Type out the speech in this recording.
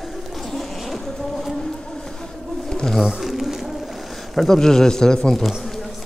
Aha. Ale dobrze, że jest telefon, to.